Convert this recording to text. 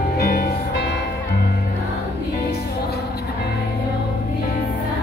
当你说还有你在。